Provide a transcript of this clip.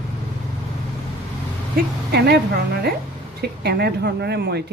ঠিক এনেধৰণেৰে মই।